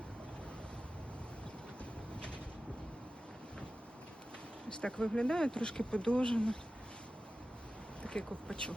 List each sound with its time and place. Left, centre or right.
4.7 s speech: left
8.0 s a sound: left
8.4 s speech: left